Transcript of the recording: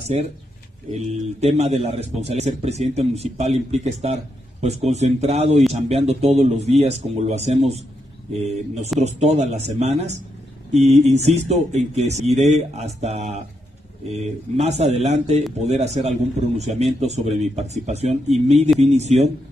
Hacer el tema de la responsabilidad de ser presidente municipal implica estar pues concentrado y chambeando todos los días como lo hacemos nosotros todas las semanas, y insisto en que seguiré hasta más adelante poder hacer algún pronunciamiento sobre mi participación y mi definición.